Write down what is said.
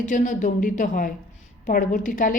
জন্য দণ্ডিত হয়। পরবর্তীকালে।